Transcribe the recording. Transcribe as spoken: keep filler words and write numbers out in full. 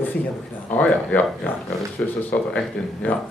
Hebben gedaan. Oh ja, ja, ja, ja, dus, dus dat zat er echt in. Ja.